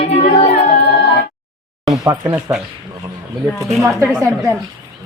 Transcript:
పక్కనే సార్. ఈ మొత్తడి చంపాను.